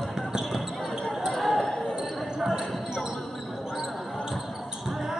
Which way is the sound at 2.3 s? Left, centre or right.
Right.